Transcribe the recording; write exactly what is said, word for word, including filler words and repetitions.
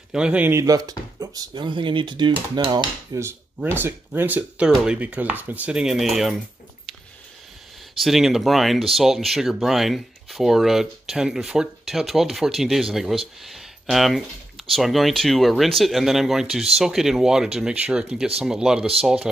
The only thing I need left, oops, the only thing I need to do now is rinse it, rinse it thoroughly, because it's been sitting in a, um, sitting in the brine, the salt and sugar brine, for uh, ten, four, twelve to fourteen days, I think it was. Um, so I'm going to uh, rinse it, and then I'm going to soak it in water to make sure I can get some, a lot of the salt out.